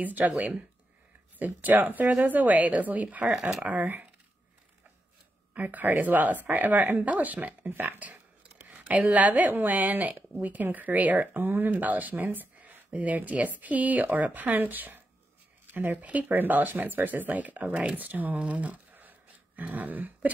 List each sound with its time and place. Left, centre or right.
0.0 s speech: right
1.4 s speech: right
3.3 s speech: centre
3.6 s speech: right
5.5 s speech: right
12.3 s a sound: right
12.9 s speech: right
16.0 s speech: right
18.4 s a sound: right